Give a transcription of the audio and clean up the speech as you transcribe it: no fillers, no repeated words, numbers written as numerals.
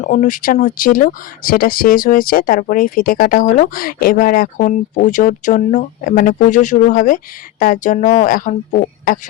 অনুষ্ঠান হচ্ছিল, সেটা শেষ হয়েছে, তারপরে এই ফিতে কাটা হলো। এবার এখন পুজোর জন্য, মানে পুজো শুরু হবে, তার জন্য এখন।